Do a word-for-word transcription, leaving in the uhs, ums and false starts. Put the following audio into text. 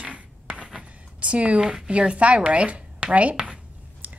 to your thyroid, right?